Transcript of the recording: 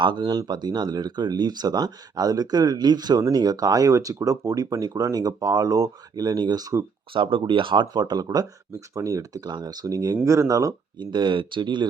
பாகங்கள் பார்த்தீங்கன்னா அதில் இருக்கிற லீவ்ஸை தான். அதில் இருக்கிற லீவ்ஸை வந்து நீங்கள் காய வச்சு கூட பொடி பண்ணி கூட நீங்கள் பாலோ இல்லை நீங்கள் சாப்பிடக்கூடிய ஹாட் வாட்டரில் கூட மிக்ஸ் பண்ணி எடுத்துக்கலாங்க. ஸோ நீங்கள் எங்கே இருந்தாலும் இந்த செடியில்.